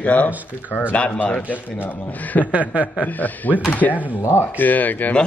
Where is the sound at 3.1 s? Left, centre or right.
Left.